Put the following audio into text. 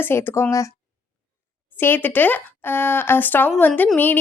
சேர்த்துக்கோங்க. சேர்த்துட்டு ஸ்டவ் வந்து மீடியம்.